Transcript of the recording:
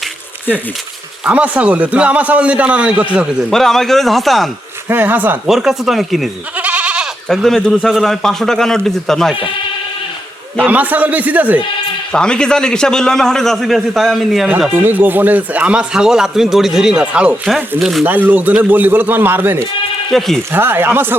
কে কি? আমার ছাগল, তুমি আমার ছাগল নিয়ে টানাটানি করতে থাকো কি জন্য? ওরে আমাকে ওই হাসান। হ্যাঁ হাসান, ওর কাছে তো আমি কিনেছি একদম এই দুটো ছাগল, আমি 500 টাকা নোট দিচ্ছি, তা নয় কা। আমার ছাগল বেশি আছে। তা আমি কি জানি কি সে বললো আমি হাটে যাচ্ছি বেশি, তাই আমি নিয়ে আমি যাচ্ছি। তুমি গোপনে আমার ছাগল আর তুমি দড়ি ধরি না ছাড়ো। হ্যাঁ? কিন্তু না লোকজনের বললি বলে তোমার মারবে না। কে কি? হ্যাঁ আমার ছাগল।